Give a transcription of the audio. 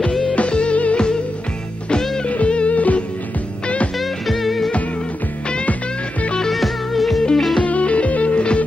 (no speech)